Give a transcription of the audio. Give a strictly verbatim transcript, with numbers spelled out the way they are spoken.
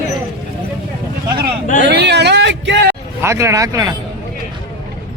ಹಾಕ್ಲಣ್ಣ, ಹಾಕ್ಲಣ್ಣ.